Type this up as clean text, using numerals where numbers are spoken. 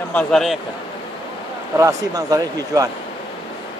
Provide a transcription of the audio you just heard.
مەنزەرەیەکە، ڕاستی مەنزەرەیەکی جوان.